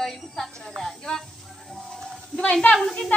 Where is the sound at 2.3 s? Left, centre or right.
Centre.